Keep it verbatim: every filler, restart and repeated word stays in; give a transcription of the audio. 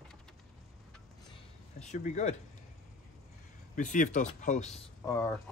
That should be good. Let me see if those posts are